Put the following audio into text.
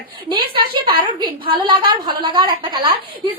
Next আসছে parrot green, ভালো লাগার একটা কালার।